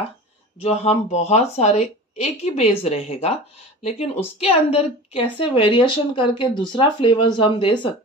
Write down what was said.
जो हम बहुत सारे एक ही बेस रहेगा, लेकिन उसके अंदर कैसे वेरिएशन करके दूसरा फ्लेवर्स हम दे सकते।